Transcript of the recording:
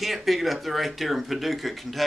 Can't pick it up, they're right there in Paducah, Kentucky.